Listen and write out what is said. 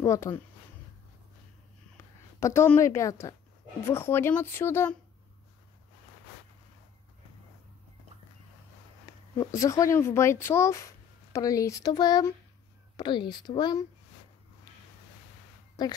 Вот он. Потом, ребята, выходим отсюда. Заходим в бойцов, пролистываем, пролистываем. Так.